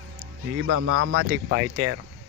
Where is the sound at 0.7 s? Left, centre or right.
Right.